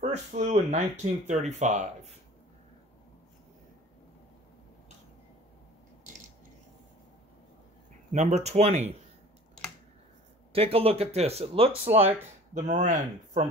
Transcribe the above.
First flew in 1935. Number 20. Take a look at this. It looks like the Morane from